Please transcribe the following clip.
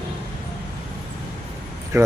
ఇక్కడ.